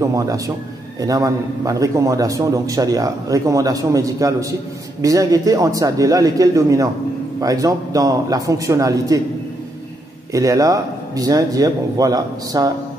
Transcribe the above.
Rekomandasion, ena bann rekomandasion, donk sharia, rekomandasion medikal osi. Bizin gete ant sa de la, lekel dominan. Par exanp, dan lafonksionalite. E lerla, bizin dir, bon, vwala, sa